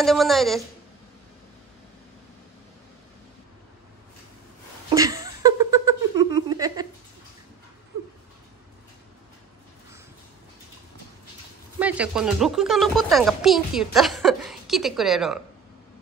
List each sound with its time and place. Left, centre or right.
0.0 s speech: centre
4.8 s a sound: centre
11.8 s speech: centre